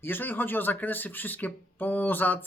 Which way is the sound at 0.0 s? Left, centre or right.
Left.